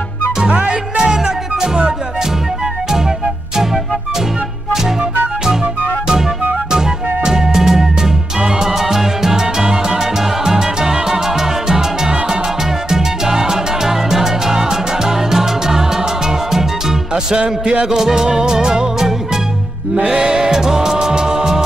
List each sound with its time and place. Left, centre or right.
0.5 s music: right
0.9 s music: right
6.7 s music: right
8.7 s music: centre
9.6 s music: right
10.1 s music: centre
17.1 s music: right
17.8 s music: centre